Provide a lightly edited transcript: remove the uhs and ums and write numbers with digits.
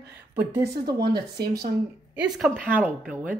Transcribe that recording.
But this is the one that Samsung is compatible with.